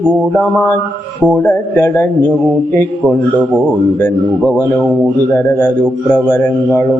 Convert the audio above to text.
കൂടമായി കൂടച്ചടഞ്ഞു കൂട്ടിക്കൊണ്ടുപോയുടൻ ഉപവനവും ഒരു തരതരുപ്രവരങ്ങളും.